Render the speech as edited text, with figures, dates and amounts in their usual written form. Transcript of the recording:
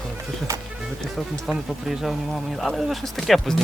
Вже часок ніхто не поприїжджав, ні мама, ні. Але ви щось таке.